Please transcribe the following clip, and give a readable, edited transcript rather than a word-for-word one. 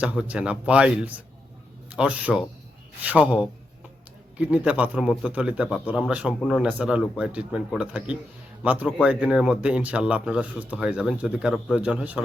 হচ্ছে না, পাইলস, অশ্ব সহ কিডনিতে পাথর, মূত্রথলিতে পাথর, আমরা সম্পূর্ণ ন্যাচারাল উপায়ে ট্রিটমেন্ট করে থাকি। মাত্র কয়েকদিনের মধ্যে ইনশাল্লাহ আপনারা সুস্থ হয়ে যাবেন। যদি কারো প্রয়োজন হয়।